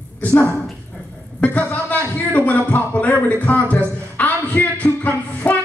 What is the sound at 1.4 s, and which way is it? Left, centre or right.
Music, left.